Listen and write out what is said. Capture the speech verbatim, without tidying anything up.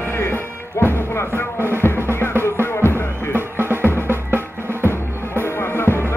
Com a população de quinhentos mil habitantes. Com o passar dos